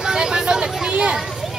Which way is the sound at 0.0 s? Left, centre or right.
Centre.